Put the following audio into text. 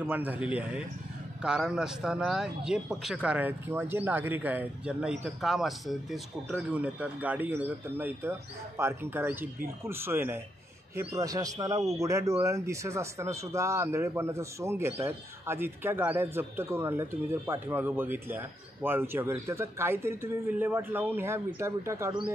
निर्माण झालेली आहे. कारण नसताना जे पक्षकार आहेत किंवा जे नागरिक आहेत, ज्यांना इथं काम असतं, ते स्कूटर घेऊन येतात, गाडी घेऊन येतात, त्यांना इथं पार्किंग करायची बिलकुल सोय नाही. हे प्रशासनाला उघड्या डोळ्याने दिसत असताना सुद्धा आंधळेपणाचं सोंग घेत आहेत. आज इतक्या गाड्या जप्त करून आणल्या, तुम्ही जर पाठीमागं बघितल्या वाळूच्या वगैरे, त्याचं काहीतरी तुम्ही विल्हेवाट लावून ह्या विटा बिटा काढून.